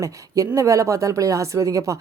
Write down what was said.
என்ன வேலை பார்த்தாலும் பிள்ளைகளை ஆசீர்வதிங்கப்பா.